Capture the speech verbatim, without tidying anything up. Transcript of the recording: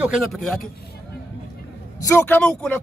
Kenya peke yake. So kama uko na.